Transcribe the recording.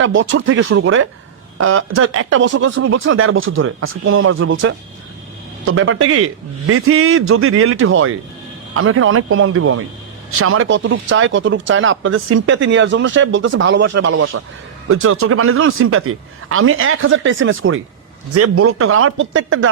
বছর থেকে শুরু করে, যাক, একটা বছর কথা বলছে না, 1.5 বছর ধরে, আজকে 15 মাস ধরে বলছে। তো ব্যাপারটা কি, বিথি যদি রিয়েলিটি হয়, আমি এখানে অনেক প্রমাণ দিব। আমি সে আমারে কতটুকু চায় কতটুকু চায় না, আপনাদের সিম্প্যাথি নেওয়ার জন্য সে বলতেছে ভালোবাসা ভালোবাসা, ওই চোখে পানি দিলাম সিম্প্যাথি। আমি 1000টা SMS করি যে ব্লকটা করে, আমার প্রত্যেকটা।